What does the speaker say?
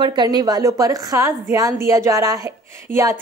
करने वालों पर खास ध्यान दिया जा रहा है। यात्री।